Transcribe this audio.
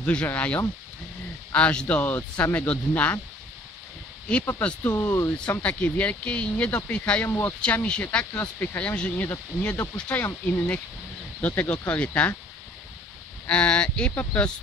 Wyżerają aż do samego dna i po prostu są takie wielkie i nie dopychają, łokciami się tak rozpychają, że nie dopuszczają innych do tego koryta. I po prostu.